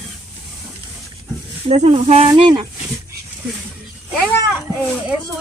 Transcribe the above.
Desenojada, nena. Ella es su